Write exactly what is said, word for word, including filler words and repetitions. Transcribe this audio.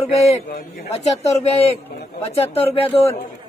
रुपये एक, पचहत्तर रुपया एक, पचहत्तर रुपया दोन.